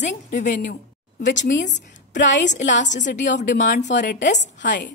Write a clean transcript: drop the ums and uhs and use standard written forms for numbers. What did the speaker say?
Revenue, which means price elasticity of demand for it is high.